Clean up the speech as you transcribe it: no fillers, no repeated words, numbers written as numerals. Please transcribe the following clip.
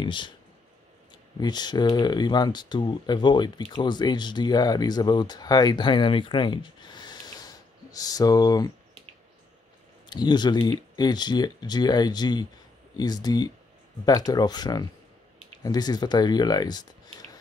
Which we want to avoid because HDR is about high dynamic range. So usually HGIG is the better option, and this is what I realized.